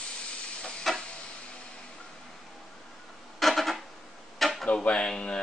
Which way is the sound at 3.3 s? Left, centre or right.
Centre.